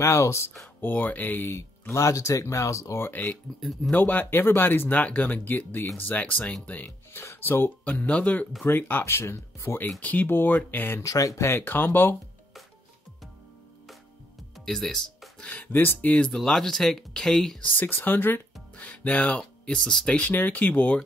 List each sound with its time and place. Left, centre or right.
0.0 s speech: left
0.7 s speech: left
2.0 s speech: left
3.5 s speech: centre
3.9 s speech: left
7.8 s speech: left
11.0 s speech: left
11.4 s speech: left
14.7 s speech: centre
15.5 s speech: left
16.3 s speech: centre
17.7 s speech: left; by 20.2 s centre
20.2 s speech: left